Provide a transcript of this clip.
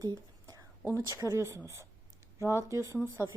Değil. Onu çıkarıyorsunuz. Rahatlıyorsunuz, hafif.